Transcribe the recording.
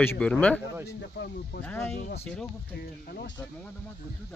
برمه؟ نه، سیرو گفت که داد محمد آمد گفت.